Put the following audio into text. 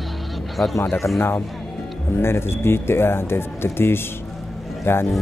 لغاية ما دخلناهم عملنا تثبيت يعني تفتيش يعني.